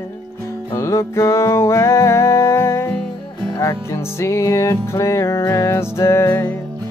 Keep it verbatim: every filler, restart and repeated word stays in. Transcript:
Look away, I can see it clear as day.